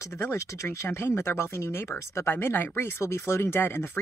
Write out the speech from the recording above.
to the village to drink champagne with their wealthy new neighbors. But by midnight, Reese will be floating dead in the